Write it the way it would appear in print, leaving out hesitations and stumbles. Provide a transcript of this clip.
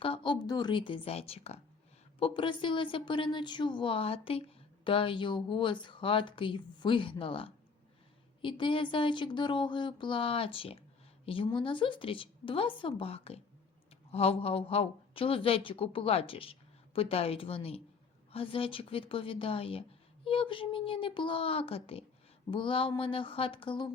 Обдурити зайчика. Попросилася переночувати, та його з хатки й вигнала. Іде зайчик дорогою, плаче. Йому назустріч два собаки. Гав-гав-гав, чого, зайчику, плачеш? Питають вони. А зайчик відповідає: як же мені не плакати? Була у мене хатка.